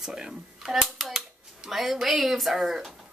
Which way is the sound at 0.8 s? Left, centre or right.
Centre.